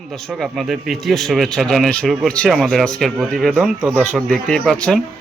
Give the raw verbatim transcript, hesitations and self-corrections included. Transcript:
দর্শক, আপনাদের প্রীতি ও শুভেচ্ছা জানিয়ে শুরু করছি আমাদের আজকের প্রতিবেদন। তো দর্শক, দেখতেই পাচ্ছেন।